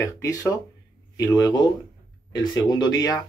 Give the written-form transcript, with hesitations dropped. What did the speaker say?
Piso y luego el segundo día.